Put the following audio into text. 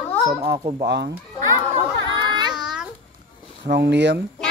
សូមអរគុណព្រះអង្គក្នុងនាម។